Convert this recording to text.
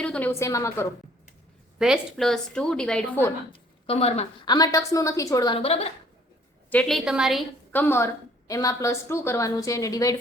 હતું ને એવું સેમ આમાં કરો. Waist plus 2 divide 4. કમરમાં આમાં ટક્સનું નથી છોડવાનું, બરાબર? જેટલી તમારી કમર એમાં પ્લસ 2 કરવાનું છે અને ડિવાઈડ.